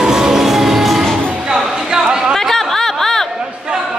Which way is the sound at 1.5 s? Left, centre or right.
Centre.